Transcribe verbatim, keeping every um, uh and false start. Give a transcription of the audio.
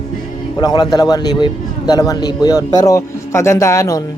Kulang-kulang dalawang libo, dalawang libo yon. Pero kagandahan nun,